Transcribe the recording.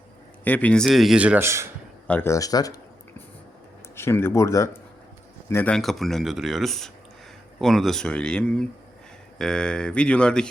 Hepinize iyi geceler arkadaşlar. Şimdi burada neden kapının önünde duruyoruz? Onu da söyleyeyim. Videolardaki